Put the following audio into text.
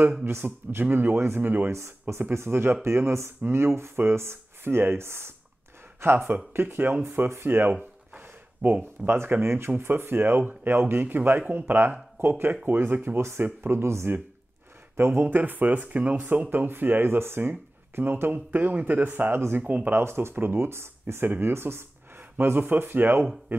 De milhões e milhões. Você precisa de apenas 1.000 fãs fiéis. Rafa, o que que é um fã fiel? Bom, basicamente um fã fiel é alguém que vai comprar qualquer coisa que você produzir. Então vão ter fãs que não são tão fiéis assim, que não estão tão interessados em comprar os teus produtos e serviços, mas o fã fiel, ele